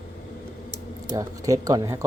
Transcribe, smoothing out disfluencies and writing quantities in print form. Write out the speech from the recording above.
เดี๋ยว test ก่อนนะฮะ